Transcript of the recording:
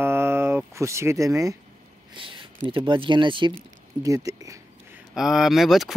खुशी के टाइम है, नहीं तो बच गया नसीब गिरते। मैं बहुत।